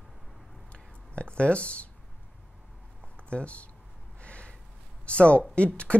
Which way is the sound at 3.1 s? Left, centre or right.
Left.